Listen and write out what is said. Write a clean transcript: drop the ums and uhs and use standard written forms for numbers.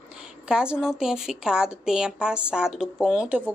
Caso não tenha ficado, tenha passado do ponto, eu vou